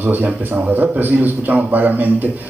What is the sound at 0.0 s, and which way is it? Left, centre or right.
A man's voice, right.